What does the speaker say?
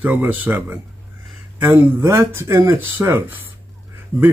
October 7. And that in itself,